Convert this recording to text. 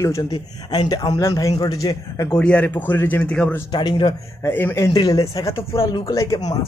ହେଉଛନ୍ତି। ଆଣ୍ଡ ଅମ୍ଲାନ ଭାଇଙ୍କର ଯେ ଗଡ଼ିଆରେ ପୋଖରୀରେ ଯେମିତି ଭାବରେ ଷ୍ଟାର୍ଟିଂର ଏଣ୍ଟ୍ରି ନେଲେ, ସେଟା ତ ପୁରା ଲୁକ୍ ଲାଇକ୍।